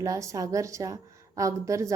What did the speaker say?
सागरच्या अगोदर.